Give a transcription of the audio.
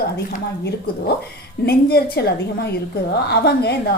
அதிகமாக இருக்குதோ, நெஞ்செரிச்சல் அதிகமாக இருக்குதோ அவங்க இந்த